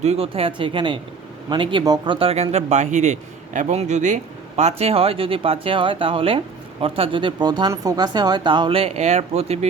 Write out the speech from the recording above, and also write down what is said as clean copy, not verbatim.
2 কোথায় আছে? এখানে, মানে কি বক্রতার কেন্দ্রের বাহিরে। এবং যদি পাঁচে হয় তাহলে, অর্থাৎ যদি প্রধান ফোকাসে হয় তাহলে এর প্রতিবিম্ব।